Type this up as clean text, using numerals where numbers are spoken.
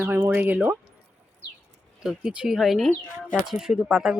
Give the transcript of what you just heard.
হয় মরে গেল। তো কিছুই হয়নি, গাছের শুধু পাতা।